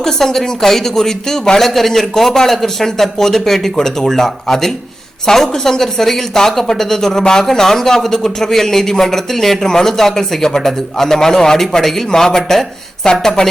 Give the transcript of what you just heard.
சங்கரின் கைது குறித்து வழக்கறிஞர் கோபாலகிருஷ்ணன் தற்போது பேட்டி கொடுத்துள்ளார். அதில் சவுக்கு சங்கர் சிறையில் தாக்கப்பட்டது தொடர்பாக 4வது குற்றவியல் நீதிமன்றத்தில் நேற்று மனு தாக்கல் செய்யப்பட்டது. அந்த மனு அடிப்படையில் மாவட்ட சட்டப்பணி